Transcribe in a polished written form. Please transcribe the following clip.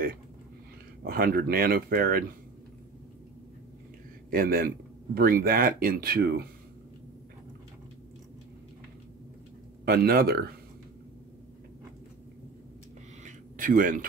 100 nanofarad, and then bring that into another 2N.